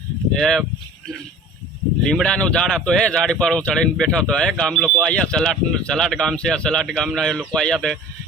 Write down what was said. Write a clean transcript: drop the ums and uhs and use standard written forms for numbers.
એ લીમડાનું ઝાડ હતું, એ ઝાડ પર હું ચડીને બેઠો હતો. એ ગામ લોકો આવ્યા, સલાટ ગામ છે, આ સલાટ ગામના એ લોકો આવ્યા. તે.